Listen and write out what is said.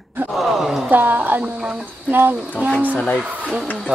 Sa ano lang, Tungkol sa life.